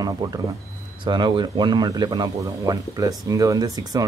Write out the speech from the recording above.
நான் போட்டிருக்கேன். ஸோ அதனால் 1 மல்டிப்ளை பண்ணால் போதும். 1 ப்ளஸ் இங்கே வந்து 6.